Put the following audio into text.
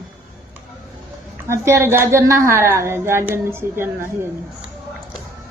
અત્યારે ગાજર ના હારા આવે, ગાજરની સિઝન નહીં હજુ.